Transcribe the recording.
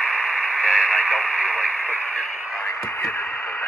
And I don't feel like putting in the time to get it, so.